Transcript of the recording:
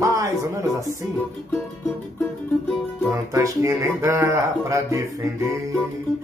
Mais ou menos assim. Tantas que nem dá pra defender.